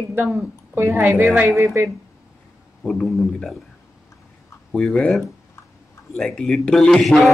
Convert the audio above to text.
एकदम कोई हाईवे वाईवे पे। वो ढूंढ ढूंढ के डाल रहे हैं। We were like literally.